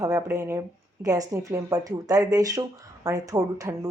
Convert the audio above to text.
હવે આપણે એને ગેસની ફ્લેમ પરથી ઉતારી દઈશું અને થોડું ઠંડુ.